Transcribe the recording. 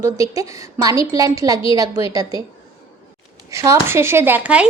দেখতে money plant লাগিয়ে রাখবো এটাতে। সব শেষে দেখাই।